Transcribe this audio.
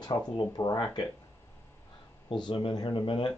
Tough little bracket. We'll zoom in here in a minute.